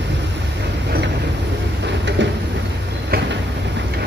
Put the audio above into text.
(no speech)